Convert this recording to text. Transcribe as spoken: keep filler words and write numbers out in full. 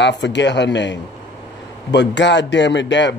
I forget her name. But goddamn it, that